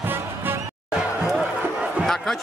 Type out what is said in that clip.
Atacante.